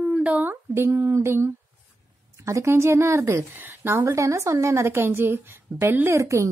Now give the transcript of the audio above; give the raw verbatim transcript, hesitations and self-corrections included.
Tang டிங் டிங். அது கழிஞ்சு என்ன ஆகுது? நான் உங்கள்கிட்ட என்ன சொன்னேன்? அது கழிஞ்சு பெல் இருக்கு.